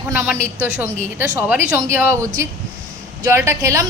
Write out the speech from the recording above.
এখন আমার নিত্য সঙ্গী, এটা সবারই সঙ্গী হওয়া উচিত। জলটা খেলাম।